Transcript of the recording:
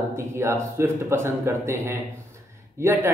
मारुति की आप स्विफ्ट पसंद करते हैं या।